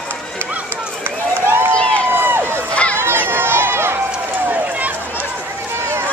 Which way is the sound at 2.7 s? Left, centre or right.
Left.